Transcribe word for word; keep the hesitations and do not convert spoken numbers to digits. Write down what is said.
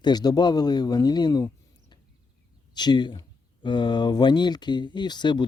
Теж додали ваніліну чи е, ванільки, і все буде.